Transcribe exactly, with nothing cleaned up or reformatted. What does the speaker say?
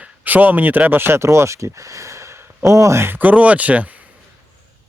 Що мені треба ще трошки? Ой, коротше.